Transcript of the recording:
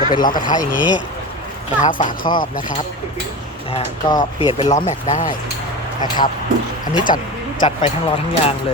จะเป็นล้อกระทะอย่างนี้ กระทะฝาครอบนะครับ นะฮะก็เปลี่ยนเป็นล้อแม็กได้ นะครับ อันนี้จัดไปทั้งล้อทั้งยางเลย